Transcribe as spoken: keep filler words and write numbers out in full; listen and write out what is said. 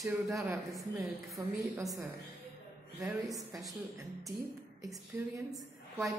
Shirodhara with milk for me was a very special and deep experience, quite.